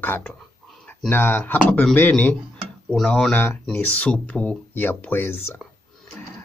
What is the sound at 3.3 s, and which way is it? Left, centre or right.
Speech, left.